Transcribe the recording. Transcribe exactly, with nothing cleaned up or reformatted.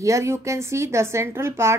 Here you can see the central part.